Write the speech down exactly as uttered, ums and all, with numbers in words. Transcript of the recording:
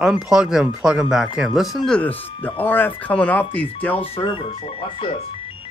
Unplug them, plug them back in. Listen to this, the R F coming off these Dell servers. Watch this.